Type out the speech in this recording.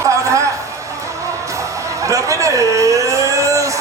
เรานะฮะ The winner is